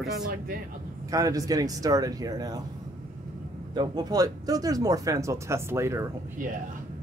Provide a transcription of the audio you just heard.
Like that. Kind of just getting started here now. Though we'll probably, though there's more fans we'll test later. Yeah.